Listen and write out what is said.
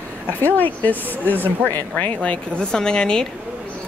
I feel like this is important, right? Like, is this something I need?